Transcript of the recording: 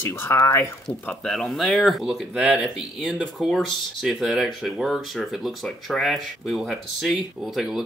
Too high. We'll pop that on there. We'll look at that at the end, of course. See if that actually works or if it looks like trash. We will have to see. We'll take a look.